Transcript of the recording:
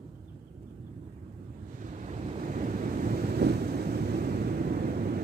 (no speech)